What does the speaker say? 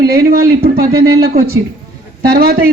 లేని వాళ్ళు ఇప్పుడు 18 ఏళ్ళకు వచ్చారు. తర్వాత.